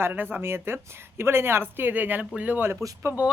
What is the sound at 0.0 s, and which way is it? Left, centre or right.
Speech, right.